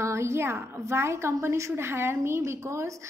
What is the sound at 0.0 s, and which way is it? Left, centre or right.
A woman's voice, right.